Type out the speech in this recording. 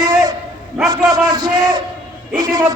নকলাবাসী ইতিমধ্যে।